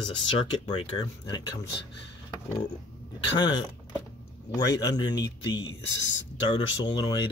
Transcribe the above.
Is a circuit breaker, and it comes kind of right underneath the starter solenoid.